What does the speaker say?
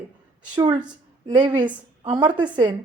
Schulz, Lewis, Amartya Sen.